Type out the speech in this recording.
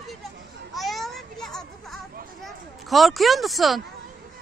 Ayağıma bile adım attıramıyorum. Korkuyor musun?